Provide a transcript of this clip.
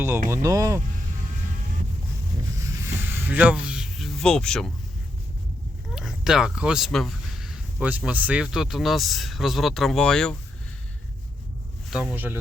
Цілому, но я в общем. Так, ось масив тут у нас, розворот трамваїв. Там уже.